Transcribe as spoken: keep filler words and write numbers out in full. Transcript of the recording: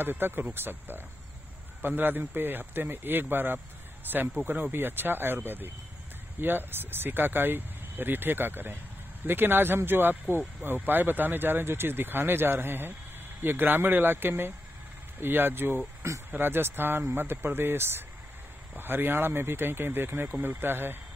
तक रुक सकता है। पंद्रह दिन पे हफ्ते में एक बार आप शैम्पू करें, वो भी अच्छा आयुर्वेदिक या सिकाकाई रीठे का करें। लेकिन आज हम जो आपको उपाय बताने जा रहे हैं, जो चीज़ दिखाने जा रहे हैं, ये ग्रामीण इलाके में या जो राजस्थान, मध्य प्रदेश, हरियाणा में भी कहीं कहीं देखने को मिलता है।